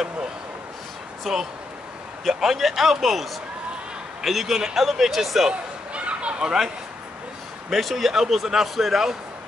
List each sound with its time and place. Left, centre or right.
1.3 s a man's voice: centre
5.5 s a sound: right
7.7 s a man's voice: centre